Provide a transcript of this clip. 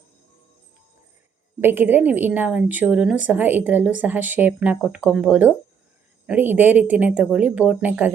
ಬೇಕಿದ್ರೆ ನೀವು ಇನ್ನೂ ಒಂಚೂರು ಸಹ ಇದರಲ್ಲೂ ಸಹ ಶೇಪ್ನ ಕೊಟ್ಕೊಬೋದು. ನೋಡಿ, ಇದೇ ರೀತಿಯೇ ತಗೊಳ್ಳಿ. Boat neck.